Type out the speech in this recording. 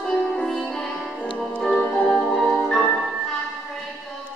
With green and gold. At break of